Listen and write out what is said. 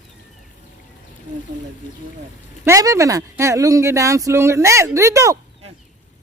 ନାଇଁ, ଏବେ ନା। হ্যাঁ, লুঙ্গি ডান্স, লুঙ্গি, নে, ঋতু।